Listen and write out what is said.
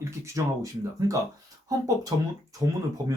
이렇게 규정하고 있습니다. 그러니까 헌법 조문을 보면.